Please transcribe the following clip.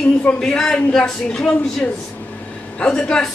From behind glass enclosures, how the glass